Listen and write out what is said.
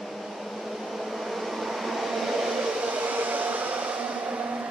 (no speech)